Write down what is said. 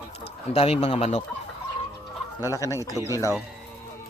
Ang daming mga manok. Lalaki ng itlog nila oh.